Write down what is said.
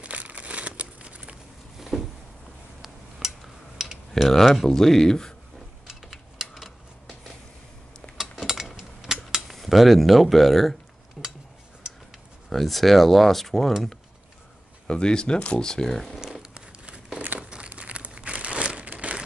And I believe, if I didn't know better, I'd say I lost one of these nipples here.